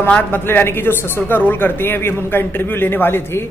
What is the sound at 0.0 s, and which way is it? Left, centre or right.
A man's voice, left.